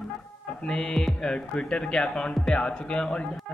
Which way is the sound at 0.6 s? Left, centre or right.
Centre.